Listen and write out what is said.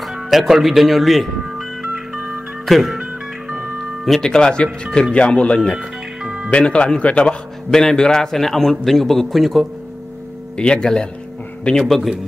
École bi dañoo loué kër, ñetti classe yëpp ci kër jàmbur lañ nekk. Benn classe ñu koy tabax, beneen bi raase ne amul. Dañu bëgg ku ñu ko yeggaleel. Dañu bëgg.